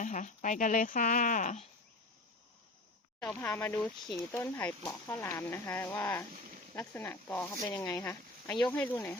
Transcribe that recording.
นะคะ ไปกันเลยค่ะ เราพามาดูขี่ต้นไผ่เปาะข้าวหลามนะคะ ว่าลักษณะกอเขาเป็นยังไงคะอายกให้ดูหน่อย